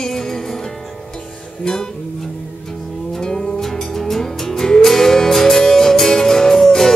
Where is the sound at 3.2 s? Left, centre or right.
Left.